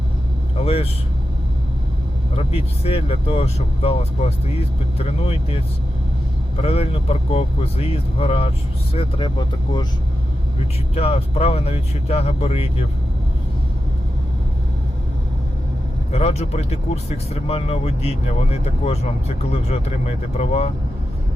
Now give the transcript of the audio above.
Але ж робіть все для того, щоб вдало скласти іспит, тренуйтесь, паралельну парковку, заїзд в гараж, все треба також відчуття, справи на відчуття габаритів. Раджу пройти курси екстремального водіння, вони також вам, це коли вже отримаєте права.